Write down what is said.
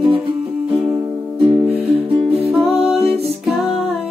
For the sky.